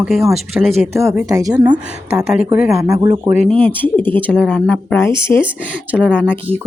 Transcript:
আমাকে হসপিটালে যেতে হবে, তাই জন্য তাড়াতাড়ি করে রান্নাগুলো করে নিয়েছি। এদিকে চলো রান্না প্রায় শেষ। চলো রান্না কী কী।